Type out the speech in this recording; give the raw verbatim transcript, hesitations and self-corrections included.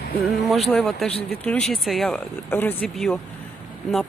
Можливо, теж відключиться, я розіб'ю на.